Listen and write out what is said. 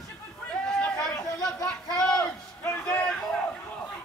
Coach, I love that, coach!